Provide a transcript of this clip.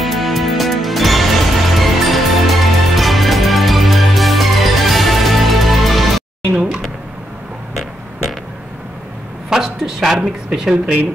నేను first Shramik special train.